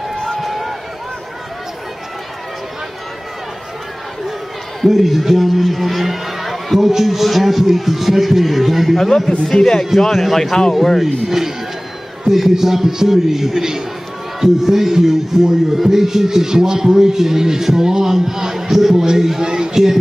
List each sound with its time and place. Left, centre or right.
0.2 s run: centre
0.5 s run: centre
4.8 s a man's voice: centre
9.4 s a man's voice: centre
11.2 s a man's voice: centre